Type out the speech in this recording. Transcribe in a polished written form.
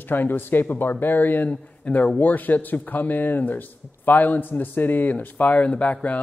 Trying to escape a barbarian, and there are warships who've come in, and there's violence in the city, and there's fire in the background.